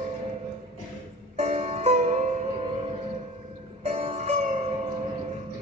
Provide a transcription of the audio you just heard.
(no speech)